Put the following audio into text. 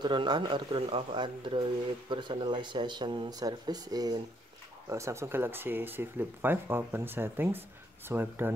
Turn on or turn off Android personalization service in Samsung Galaxy Z Flip 5. Open settings, swipe down.